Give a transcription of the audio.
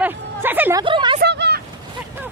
Saya lah ke rumah Kak.